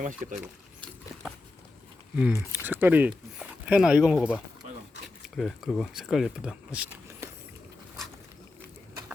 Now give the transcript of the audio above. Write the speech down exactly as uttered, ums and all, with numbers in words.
맛있겠다 이거. 음, 색깔이 해나 이거 먹어봐. 빨강. 그래, 그거 색깔 예쁘다. 맛있.